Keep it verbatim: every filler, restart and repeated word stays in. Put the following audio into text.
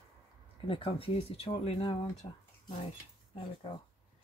Going to confuse you totally now, aren't I? Right, there we go.